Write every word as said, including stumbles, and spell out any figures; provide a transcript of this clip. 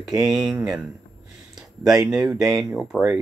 King, and they knew Daniel prayed.